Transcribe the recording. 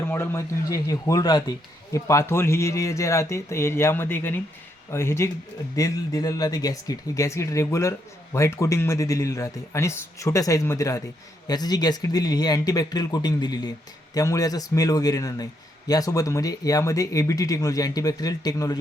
मॉडेलमध्ये तुमचे हे होल राहते, हे पाथहोल ही जे राहते, तर यामध्ये का नाही हे जे दिलेलं राहते गॅस्किट, ही गॅस्किट रेग्युलर व्हाईट कोटिंगमध्ये दिलेली राहते आणि छोट्या साईजमध्ये राहते. याचं जी गॅस्किट दिलेली, ही अँटीबॅक्टेरियल कोटिंग दिलेली आहे, त्यामुळे याचा स्मेल वगैरे येणार नाही. यासोबत म्हणजे यामध्ये ABT technology, antibacterial technology.